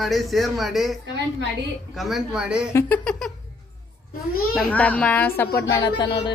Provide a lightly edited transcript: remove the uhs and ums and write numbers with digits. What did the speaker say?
ಮಾಡಿ, ಶೇರ್ ಮಾಡಿ, ಕಮೆಂಟ್ ಮಾಡಿ, ಕಮೆಂಟ್ ಮಾಡಿ. ನಮ್ಮ ತಮ್ಮ ಸಪೋರ್ಟ್ ಮಾಡತ್ತ ನೋಡ್ರಿ.